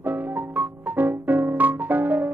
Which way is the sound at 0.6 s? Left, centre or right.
Right.